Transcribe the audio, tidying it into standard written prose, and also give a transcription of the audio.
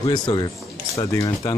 Questo che sta diventando.